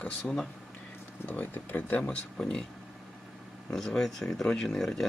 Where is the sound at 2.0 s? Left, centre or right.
Centre.